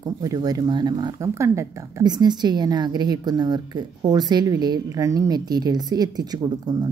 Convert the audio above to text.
ഒരു വരുമാന മാർഗം കണ്ടെത്താം. ബിസിനസ് ചെയ്യാൻ ആഗ്രഹിക്കുന്നവർക്ക് ഹോൾസെയിൽ വിലയിൽ റണ്ണിംഗ് മെറ്റീരിയൽസ് എത്തിച്ചു കൊടുക്കുന്നുണ്ട്.